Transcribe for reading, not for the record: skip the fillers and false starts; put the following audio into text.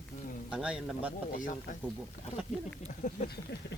Tangay ang lambat pati yung kubo. Wasak yun.